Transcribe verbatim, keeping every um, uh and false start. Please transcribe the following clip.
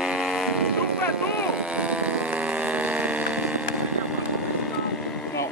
Super tu! No.